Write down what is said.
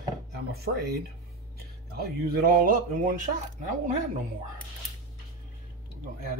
I'm afraid I'll use it all up in one shot and I won't have no more. We're going to add